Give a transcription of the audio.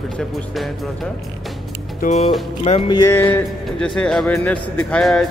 फिर से पूछते हैं थोड़ा सा। तो मैम, ये जैसे अवेयरनेस दिखाया है।